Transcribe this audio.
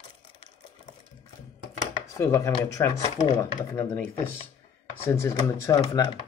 This feels like having a transformer, nothing underneath this, since it's going to turn from that